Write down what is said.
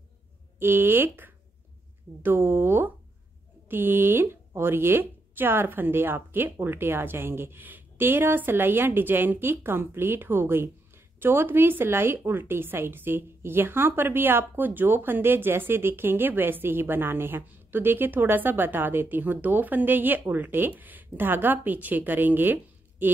1, 2, 3 और ये 4 फंदे आपके उल्टे आ जाएंगे। 13 सिलाइयां डिजाइन की कंप्लीट हो गई। 14वीं सिलाई उल्टी साइड से, यहाँ पर भी आपको जो फंदे जैसे दिखेंगे वैसे ही बनाने हैं। तो देखिए थोड़ा सा बता देती हूँ। 2 फंदे ये उल्टे, धागा पीछे करेंगे।